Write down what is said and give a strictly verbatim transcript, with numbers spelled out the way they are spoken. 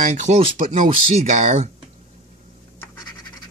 Close but no cigar.